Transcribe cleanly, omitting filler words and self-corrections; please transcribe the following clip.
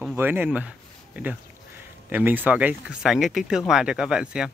Không với nên mà được. Để mình so sánh cái kích thước hoa cho các bạn xem.